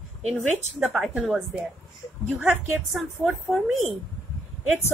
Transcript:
in which the python was there. You have kept some food for me. It's